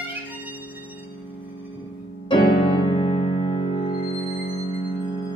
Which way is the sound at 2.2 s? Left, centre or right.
Centre.